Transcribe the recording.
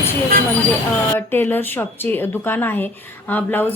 एक म्हणजे टेलर शॉपची दुकान आहे. ब्लाऊज.